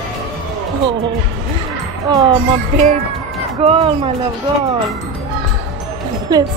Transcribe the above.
Oh, my babe. Go on, my love, go on. Let's.